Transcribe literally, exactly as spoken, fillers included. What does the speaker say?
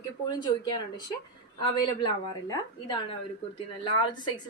എപ്പോഴും ചോദിക്കാറുണ്ട്, പക്ഷെ അവൈലബിൾ ആവാറില്ല. ഇതാണ് ആ ഒരു കുർത്തി. ലാർജ് സൈസിൽ.